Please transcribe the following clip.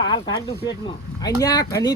હાલ કાઢ દઉં પેટમાં. અહીંયા ઘણી.